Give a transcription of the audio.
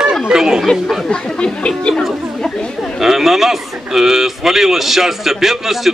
Колонну. На нас свалилось счастье бедности.